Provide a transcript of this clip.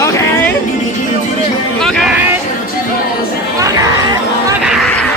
Okay. Okay. Okay. Okay.